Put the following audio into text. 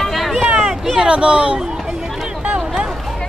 Yo quiero dos. El letrero está volado.